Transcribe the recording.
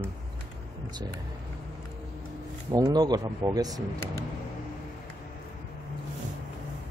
이제 목록을 한번 보겠습니다.